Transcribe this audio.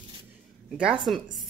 Got some